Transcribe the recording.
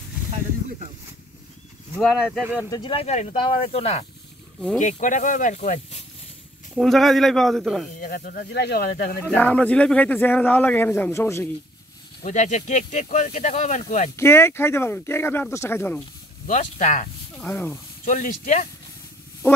দুয়ানা তো জিলাপি আর তো আওয়া যেত না। কেক কয়টা কয় বাইর কয়? কোন জায়গায় জিলাপি পাওয়া যেত না? এই জায়গা তো না জিলাপি পাওয়া যেত না। আমরা জিলাপি খাইতেছি, এখানে যাওয়া লাগে, এখানে যাবো, সমস্যা কি? কোথায় আছে কেক টেক কেটা কয়বান কয়? কেক খাইতে পারবো, কেক আমি 8-10টা খাইতে পারবো। 10টা? হ্যাঁ। 40টা? ও।